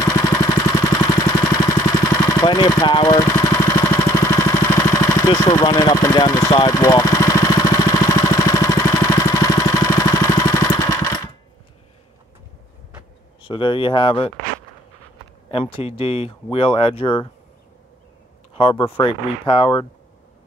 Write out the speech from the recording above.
Plenty of power, just for running up and down the sidewalk. So there you have it. MTD wheel edger, Harbor Freight repowered.